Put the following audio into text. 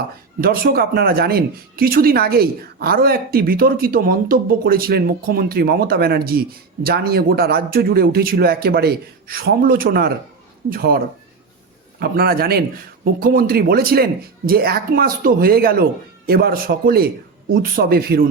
দর্শক, আপনারা জানেন কিছুদিন আগেই আরও একটি বিতর্কিত মন্তব্য করেছিলেন মুখ্যমন্ত্রী মমতা ব্যানার্জি, যা নিয়ে গোটা রাজ্য জুড়ে উঠেছিল একেবারে সমালোচনার ঝড়। আপনারা জানেন মুখ্যমন্ত্রী বলেছিলেন যে এক মাস তো হয়ে গেল, এবার সকলে উৎসবে ফিরুন।